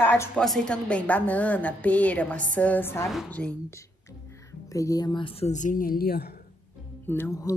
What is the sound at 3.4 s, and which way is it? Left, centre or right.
Speech, centre.